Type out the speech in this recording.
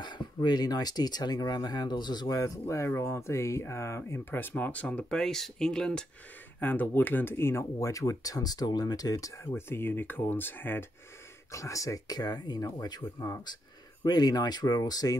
Really nice detailing around the handles as well. There are the impressed marks on the base, England, and the Woodland Enoch Wedgwood Tunstall Limited with the unicorn's head. Classic Enoch Wedgwood marks. Really nice rural scene.